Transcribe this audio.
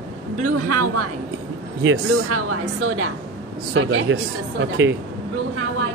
Blue Hawaii. Yes. Blue Hawaii soda. Okay? Soda, Yes. It's a soda. Okay. Blue Hawaii.